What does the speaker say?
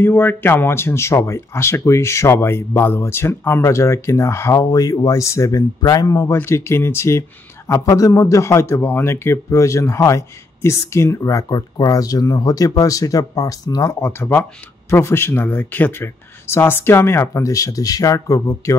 Viewer, কেমন আছেন সবাই? আশা করি সবাই ভালো আছেন। আমরা যারা কিনা Huawei Y7 Prime মোবাইলটি কিনেছি, আপনাদের মধ্যে হয়তো বা অনেকের প্রয়োজন হয় স্ক্রিন রেকর্ড করার জন্য, হতে পারে সেটা পার্সোনাল অথবা প্রফেশনালের ক্ষেত্রে। সো আজকে আমি আপনাদের সাথে শেয়ার করব কেউ।